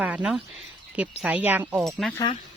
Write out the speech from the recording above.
าเนาะเก็บสายยางออกนะคะ